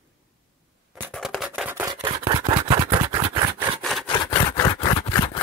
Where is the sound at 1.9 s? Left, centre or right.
Centre.